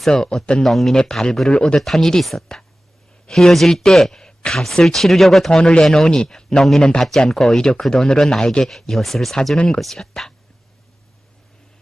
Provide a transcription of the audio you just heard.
어떤 농민의 발부를 얻어 탄 일이 있었다. 헤어질 때 값을 치르려고 돈을 내놓으니 농민은 받지 않고 오히려 그 돈으로 나에게 엿을 사주는 것이었다.